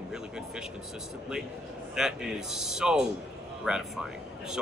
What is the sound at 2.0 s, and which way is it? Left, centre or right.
Speech, centre.